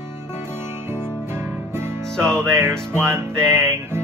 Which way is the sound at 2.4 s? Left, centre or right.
Right.